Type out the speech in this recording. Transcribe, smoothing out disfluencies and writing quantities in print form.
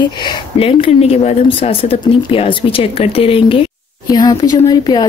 Blend करने के बाद हम साथ साथ अपनी प्याज भी चेक करते रहेंगे। यहाँ पे जो हमारी प्याज